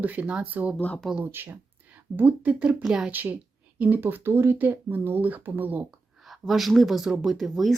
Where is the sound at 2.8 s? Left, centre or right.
Centre.